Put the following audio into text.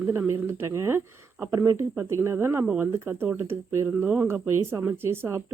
வந்து நம்ம இருந்துட்டோங்க. அப்புறமேட்டுக்கு பார்த்திங்கன்னா தான் நம்ம வந்து தோட்டத்துக்கு போயிருந்தோம். அங்கே போய் சமைச்சி சாப்பிட்டு.